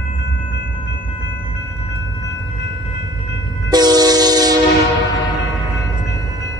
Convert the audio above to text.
(no speech)